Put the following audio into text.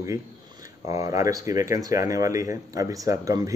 होगी और आरएस की वैकेंसी आने वाली है। अभी से आप गंभीर।